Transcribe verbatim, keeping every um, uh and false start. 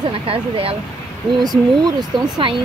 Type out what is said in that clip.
Na casa dela. Os muros estão saindo.